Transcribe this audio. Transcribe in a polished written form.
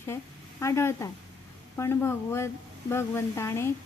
आढळतात. पण भगवंताने.